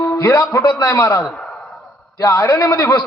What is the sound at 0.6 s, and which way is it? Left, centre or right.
Speech, left.